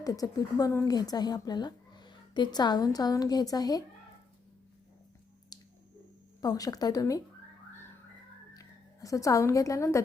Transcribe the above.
त्याचं पीठ बनवून घ्यायचं आहे आपल्याला. ते चाळून चाळून घ्यायचं आहे. पाहू शकताय तुम्ही, असं चाळून घेतल्यानंतर.